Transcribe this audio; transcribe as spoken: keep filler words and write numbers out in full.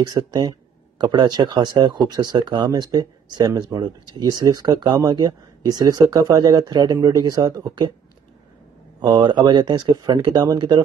देख सकते हैं कपड़ा अच्छा खासा है, खूबसूरत सा काम है इस पे, same as model picture. ये स्लीव्स का काम आ गया, ये स्लीव्स का कफ आ जाएगा थ्रेड एम्ब्रॉयडरी के साथ। ओके, और अब आ जाते हैं इसके फ्रंट के दामन की तरफ।